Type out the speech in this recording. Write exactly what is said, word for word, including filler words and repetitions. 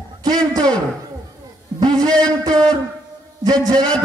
কিন্তু বিজেএম টুর যে জেলা।